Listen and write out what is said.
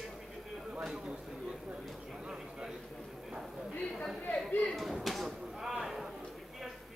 Маленький устает.